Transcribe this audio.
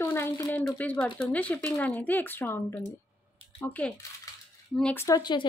299 rupees పడుతుంది. Shipping అనేది extra ఉంటుంది. ఓకే, నెక్స్ట్ వచ్చేసి.